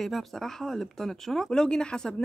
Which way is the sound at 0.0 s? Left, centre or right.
Centre.